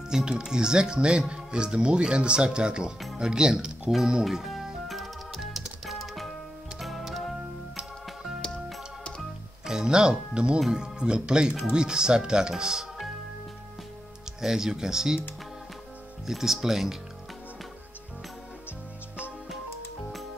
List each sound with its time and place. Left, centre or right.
0.1 s speech: centre
4.8 s music: centre
9.7 s speech: centre
14.4 s speech: centre
16.3 s speech: centre